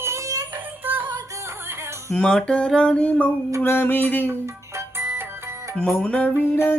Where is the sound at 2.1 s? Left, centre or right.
Centre.